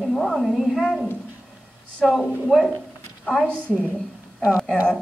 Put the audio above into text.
Wrong, and he hadn't. So what I see.